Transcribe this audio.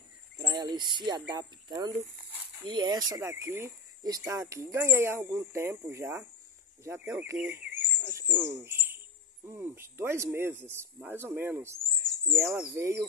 Para ela ir se adaptando. E essa daqui está aqui. Ganhei há algum tempo já. Já tem o quê? Acho que uns 2 meses, mais ou menos. E ela veio.